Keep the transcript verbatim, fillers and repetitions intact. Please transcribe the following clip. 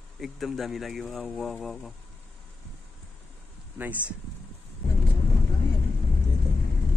एकदम दामी लाग्यो। वा वा वा वा, नाइस। त्यही त।